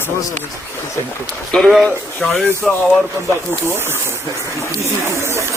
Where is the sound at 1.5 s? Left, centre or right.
Centre.